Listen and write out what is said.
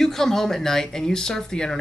You come home at night and you surf the internet.